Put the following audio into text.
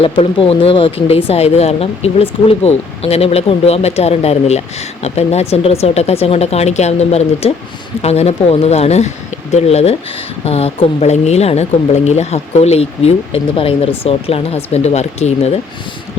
പലപ്പോഴും പോകുന്നത് working days ആയത് കാരണം ഇവള് സ്കൂളിൽ പോകും. അങ്ങനെ ഇവളെ കൊണ്ടുപോകാൻ പറ്റാറുണ്ടായിരുന്നില്ല. അപ്പോൾ എന്നാൽ അച്ഛന്റെ റിസോർട്ടൊക്കെ അച്ഛൻ കൊണ്ട് കാണിക്കാമെന്നും പറഞ്ഞിട്ട് അങ്ങനെ പോകുന്നതാണ്. ഇതുള്ളത് കുമ്പളങ്ങിയിലാണ്. കുമ്പളങ്ങിയിലെ ഹക്കോ ലേക്ക് വ്യൂ എന്ന് പറയുന്ന റിസോർട്ടിലാണ് ഹസ്ബൻഡ് വർക്ക് ചെയ്യുന്നത്.